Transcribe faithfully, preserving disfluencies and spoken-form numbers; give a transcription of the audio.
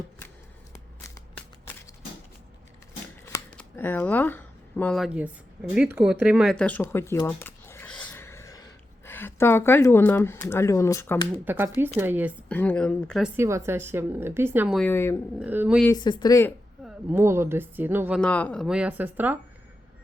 Елла, молодець. Влітку отримає те, що хотіла. Так, Альона, Альонушка, така пісня є. Красива, це ще пісня моєї, моєї сестри молодості. Ну, вона моя сестра.